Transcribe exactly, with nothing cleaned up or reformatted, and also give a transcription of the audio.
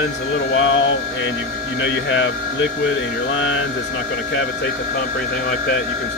A little while and you, you know you have liquid in your lines, it's not gonna cavitate the pump or anything like that, you can